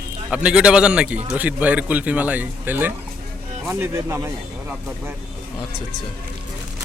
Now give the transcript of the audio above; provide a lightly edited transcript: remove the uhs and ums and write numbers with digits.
আপনি কি ওটা বাজান নাকি রশিদ ভাইয়ের কুলফি মালাই? তাহলে আমার নিজের নামে রাজ্জাক ভাই। আচ্ছা আচ্ছা।